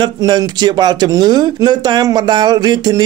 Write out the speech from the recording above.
និត្យនិងព្យាបាលជំងឺនៅតាមបណ្ដារាជធានី។